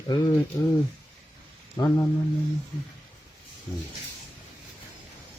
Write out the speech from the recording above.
เออ เออ นอน นอน นอน นอน นอน